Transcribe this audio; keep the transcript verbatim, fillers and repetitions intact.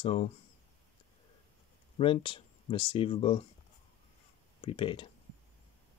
So rent receivable prepaid.